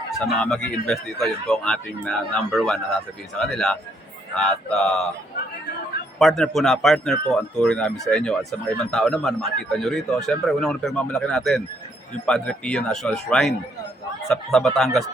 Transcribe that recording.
Sa mga mag invest dito, yun po ang ating number one na sasabihin sa kanila. At partner po na partner po ang turing namin sa inyo. At sa mga ibang tao naman, makikita nyo rito, siyempre, unang-unang pinagmamalaki natin, yung Padre Pio National Shrine sa Batangas.